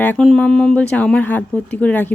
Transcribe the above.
এখন মাম্মাম বলছে আমার হাত ভর্তি করে রাখি।